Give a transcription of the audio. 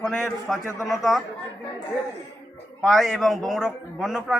সচেতনতা পায় এবং বন্যপ্রাণী।